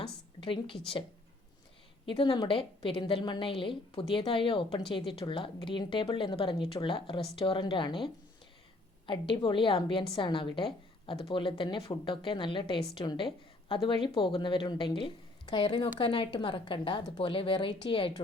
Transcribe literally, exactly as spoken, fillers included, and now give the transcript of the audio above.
Dream kitchen. ഇത് നമ്മുടെ പെരിന്തൽമണ്ണയിൽ പുതിയതായി ഓപ്പൺ ചെയ്തിട്ടുള്ള ഗ്രീൻ ടേബിൾ എന്ന് പറഞ്ഞിട്ടുള്ള റെസ്റ്റോറന്റാണ്. അടിപൊളി ആംബിയൻസ് ആണ് അവിടെ. അതുപോലെ തന്നെ ഫുഡൊക്കെ നല്ല ടേസ്റ്റ് ഉണ്ട്. അതുവഴി പോകുന്നവരുണ്ടെങ്കിൽ കയറി നോക്കാനായിട്ട് മറക്കണ്ട. അതുപോലെ വെറൈറ്റി ആയിട്ടുള്ള.